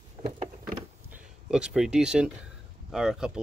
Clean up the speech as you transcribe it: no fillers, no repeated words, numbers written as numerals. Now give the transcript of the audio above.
Looks pretty decent. Are a couple